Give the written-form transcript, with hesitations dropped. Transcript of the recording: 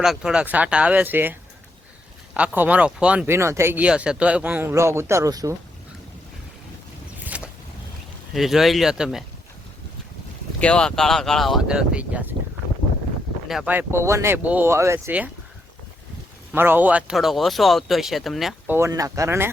થોડાક થોડાક સાટા આવે છે. આખો મારો ફોન ભીનો થઈ ગયો છે, તોય પણ હું વ્લોગ ઉતારું છું. જોઈ લ્યો તમે, કેવા કાળા કાળા વાદળ થઈ ગયા છે. અને ભાઈ, પવન બહુ આવે છે. મારો અવાજ થોડોક ઓછો આવતો છે તમને પવનના કારણે.